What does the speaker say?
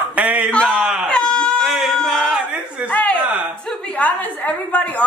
Hey, nah. Oh, no. Hey, nah. This is fine. To be honest, everybody.